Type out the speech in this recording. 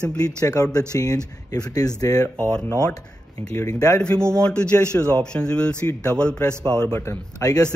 Simply check out the change if it is there or not. Including that, if you move on to gestures options, you will see double press power button. I guess.